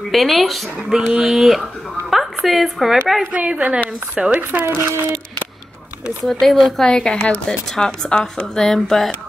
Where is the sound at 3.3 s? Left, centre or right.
Right.